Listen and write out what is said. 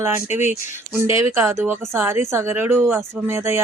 లాంటివి ఉండేవి కాదు. ఒకసారి సగరుడు అశ్వమేధ.